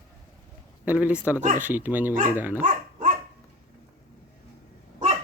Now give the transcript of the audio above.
നിലവിൽ ഈ സ്ഥലത്തുള്ള ഷീറ്റ് മേഞ്ഞ വീട് ഇതാണ്.